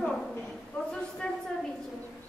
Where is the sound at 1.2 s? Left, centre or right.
Centre.